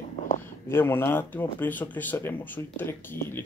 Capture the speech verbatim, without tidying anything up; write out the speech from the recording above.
Vediamo un attimo, penso che saremo sui tre chili.